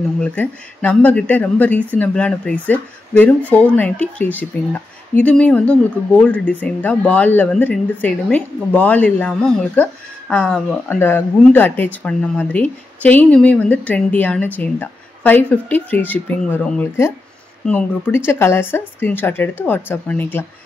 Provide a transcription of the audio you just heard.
உங்களுக்கு நம்மக்கிட்ட ரொம்ப ரீசனபிளான ப்ரைஸு, வெறும் 490 ஃப்ரீ ஷிப்பிங் தான். இதுவுமே வந்து உங்களுக்கு கோல்டு டிசைன் தான். பாலில் வந்து ரெண்டு சைடுமே பால் இல்லாமல் உங்களுக்கு அந்த குண்டு அட்டாச் பண்ண மாதிரி. செயினுமே வந்து ட்ரெண்டியான செயின் தான். 550 ஃப்ரீ ஷிப்பிங் வரும் உங்களுக்கு. உங்களுக்கு பிடிச்ச கலர்ஸை ஸ்க்ரீன்ஷாட் எடுத்து வாட்ஸ்அப் பண்ணிக்கலாம்.